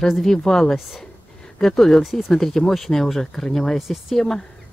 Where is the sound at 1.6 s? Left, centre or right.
Centre.